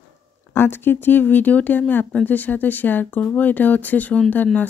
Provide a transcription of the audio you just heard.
আজকে যে ভিডিওটি আমি আপনাদের সাথে শেয়ার করব এটা হচ্ছে সন্ধ্যার।